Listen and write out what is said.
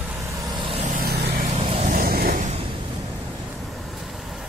(no speech)